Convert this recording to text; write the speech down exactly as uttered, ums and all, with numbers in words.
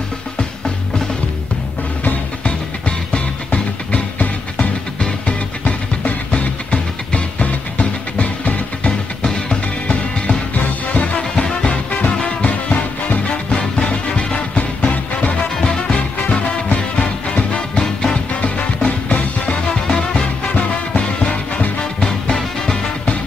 (no speech)